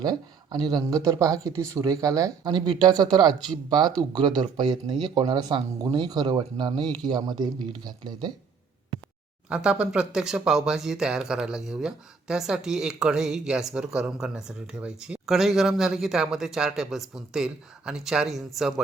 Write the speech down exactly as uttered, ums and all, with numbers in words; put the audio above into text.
आणि रंग तर पहा किती सुरेख आलाय आणि बीटाचा तर अजिबात उग्र दर्प येत नाहीये. कोणाला सांगूनही खरं वाटणार नाही की यामध्ये बीट घातलंय ते. आता आपण प्रत्यक्ष पावभाजी तयार करायला घेऊया. त्यासाठी एक कढई गॅसवर गरम करण्यासाठी ठेवायची. कढई गरम झाली की त्यामध्ये चार टेबलस्पून तेल आणि चार इंच.